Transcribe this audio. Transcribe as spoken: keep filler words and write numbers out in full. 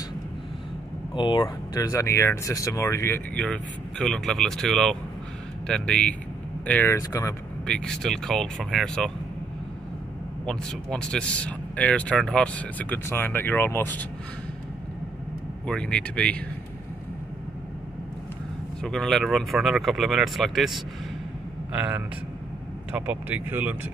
or there's any air in the system, or if you, your coolant level is too low, then the air is gonna be still cold from here. So once, once this air is turned hot, it's a good sign that you're almost where you need to be. So we're gonna let it run for another couple of minutes like this and top up the coolant.